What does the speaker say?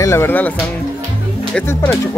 La verdad la están... Este es para el chocolate.